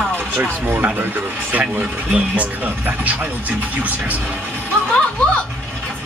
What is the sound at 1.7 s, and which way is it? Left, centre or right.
A man's voice, right.